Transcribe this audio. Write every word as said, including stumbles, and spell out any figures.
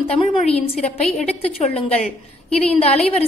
தமிழ் மொழியின் சிறப்பை எடுத்துச் சொல்லுங்கள். இது இந்த அலைவரிசை.